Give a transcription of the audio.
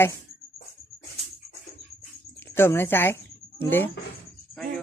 ต้มในใจเด้ มาอยู่